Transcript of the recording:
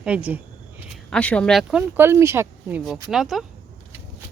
এই যে আসো, আমরা এখন কলমি শাক নিব। নাও তো।